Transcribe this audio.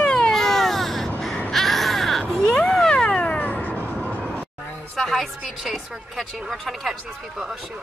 Yeah. It's a high-speed chase. We're trying to catch these people. Oh shoot,